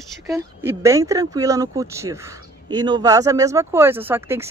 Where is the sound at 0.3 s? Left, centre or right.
Centre.